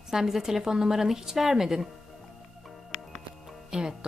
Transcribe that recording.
Sen bize telefon numaranı hiç vermedin. Evet.